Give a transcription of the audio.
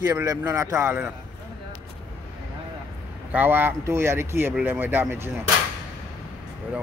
Cable them none at all, you know. Because what happened to you, the cable them were damaged, you know. We don't